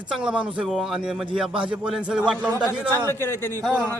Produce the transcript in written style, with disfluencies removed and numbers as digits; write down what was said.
चांगला माणूस आहे बुवा. आणि म्हणजे या भाजपवाल्यांनी सगळी वाट लावून टाकली ना. चांगलं केलंय त्यांनी. कोरोना.